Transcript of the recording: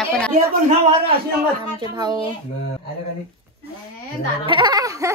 आमचे भाऊ.